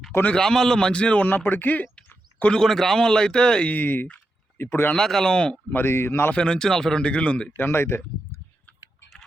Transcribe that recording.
కొన్ని గ్రామాల్లో మంచినీళ్ళు ఉన్నప్పటికీ కొన్ని కొన్ని గ్రామాల్లో అయితే ఇప్పుడు ఎండాకాలం మరి 40 నుంచి 42 డిగ్రీలు ఉంది ఎండ అయితే.